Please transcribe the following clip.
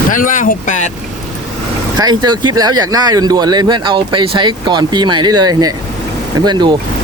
ธันวา68ใครเจอคลิปแล้วอยากได้ด่วนๆเลยเพื่อนเอาไปใช้ก่อนปีใหม่ได้เลยเนี่ย เพื่อนๆดู